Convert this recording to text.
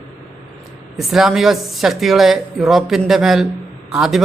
ഇസ്ലാമിക ശക്തികളെ യൂറോപ്പിന്റെ മേൽ.